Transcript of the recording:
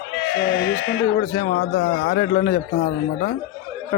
So ఇది చూసుకుంటే ఇది కూడా సేమ్ ఆ రేట్లోనే చెప్తున్నారు అనమాట.